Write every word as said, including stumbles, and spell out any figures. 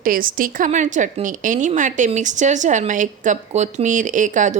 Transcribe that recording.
Tasty khaman ચટણી. એની માટે mixture જારમાં એક કપ કોથમીર, એક આદુ.